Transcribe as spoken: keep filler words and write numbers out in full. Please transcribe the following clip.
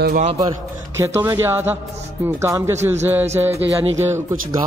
वहाँ पर खेतों में गया था काम के सिलसिले से, यानी कि कुछ घास।